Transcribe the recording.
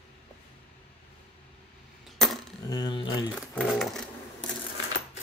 And 84.